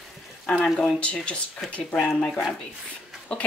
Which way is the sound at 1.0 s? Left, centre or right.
Left.